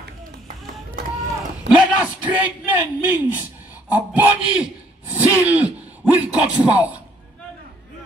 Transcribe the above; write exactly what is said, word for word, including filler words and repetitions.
Let us create man means a body filled with God's power.